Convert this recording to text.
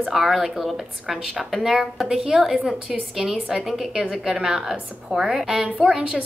Are like a little bit scrunched up in there, but the heel isn't too skinny, so I think it gives a good amount of support. And 4 inches